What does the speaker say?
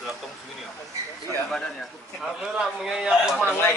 Langsung segini ya. Iya. Badan ya. Aku.